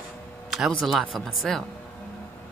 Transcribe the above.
That was a lot for myself.